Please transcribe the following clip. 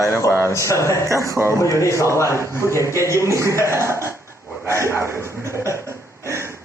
นะป่า ใช่ไหม ครับผม ผมมาอยู่นี่2 วันเพิ่งเห็นแกยิ้มนี่ หมดได้ครับ